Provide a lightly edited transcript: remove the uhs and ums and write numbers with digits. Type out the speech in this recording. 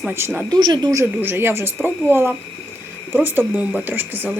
Смачна. Дуже-дуже-дуже. Я вже спробувала. Просто бомба. Трошки залишила.